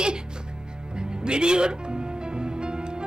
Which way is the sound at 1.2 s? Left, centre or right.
Right.